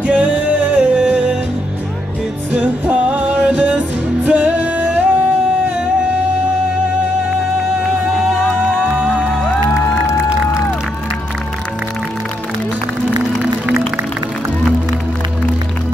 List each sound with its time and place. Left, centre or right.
0.0 s music: right
2.5 s music: right
7.8 s music: centre